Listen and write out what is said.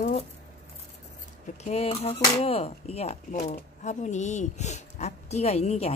이렇게 하고요. 이게 뭐 화분이 앞뒤가 있는 게